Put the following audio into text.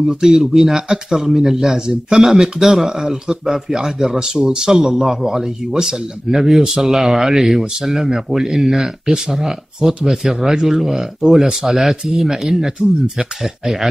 يطيل بنا أكثر من اللازم، فما مقدار الخطبة في عهد الرسول صلى الله عليه وسلم؟ النبي صلى الله عليه وسلم يقول إن قصر خطبة الرجل وطول صلاته مئنة من فقهه، أي.